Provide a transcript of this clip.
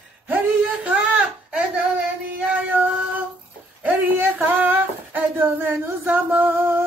Eriyekha, Ẹdo mwẹ ne I ya yo. Eriyekha, Ẹdo mwẹ ne uzọmọ.